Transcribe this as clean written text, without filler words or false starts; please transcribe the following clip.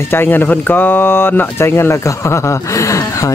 ຈ່າຍເງິນໃຫ້ເພິ່ນກ່ອນເນາະ ຈ່າຍເງິນແລ້ວກໍ